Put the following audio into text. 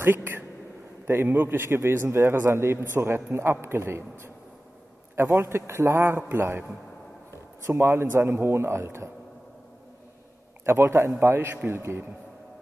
Trick, der ihm möglich gewesen wäre, sein Leben zu retten, abgelehnt. Er wollte klar bleiben, zumal in seinem hohen Alter. Er wollte ein Beispiel geben.